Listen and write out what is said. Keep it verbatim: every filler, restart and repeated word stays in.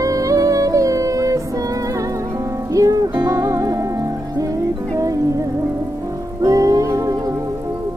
Your heart desire will.